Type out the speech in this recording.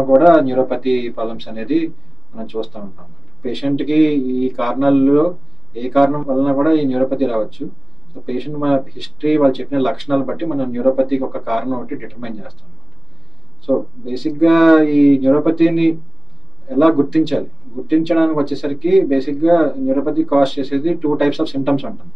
కూడా neuropathy problems అనేది మనం చూస్తూ ఉంటాం. పేషెంట్కి ఈ కారణాల్లో ఏ కారణం వలన కూడా ఈ న్యూరోపతి రావచ్చు. సో పేషెంట్ మన హిస్టరీ, వాళ్ళు చెప్పిన లక్షణాలు బట్టి మనం న్యూరోపతికి ఒక కారణం ఒకటి డిటర్మైన్ చేస్తాం అన్నమాట. సో బేసిక్గా ఈ న్యూరోపతిని ఎలా గుర్తించాలి? గుర్తించడానికి వచ్చేసరికి బేసిక్గా న్యూరోపతి కాజ్ చేసేది 2 types of symptoms ఉంటుంది.